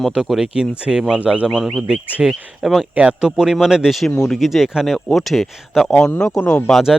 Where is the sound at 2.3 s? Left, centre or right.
Centre.